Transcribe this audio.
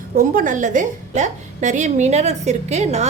ரொம்ப நல்லது. இல்லை நிறைய மினரல்ஸ் இருக்குது.